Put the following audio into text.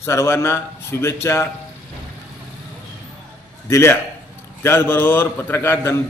सर्वांना शुभेच्छा दिल्या. त्याचबरोबर पत्रकार.